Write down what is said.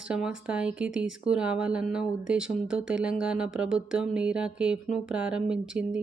పరిశ్రమ స్థాయికి తీసుకురావాలన్న ఉద్దేశంతో తెలంగాణ ప్రభుత్వం నీరా కేఫ్ను ప్రారంభించింది.